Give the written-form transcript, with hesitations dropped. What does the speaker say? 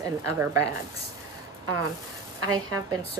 And other bags. I have been